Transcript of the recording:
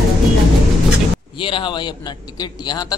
ये रहा भाई अपना टिकट। यहाँ तक।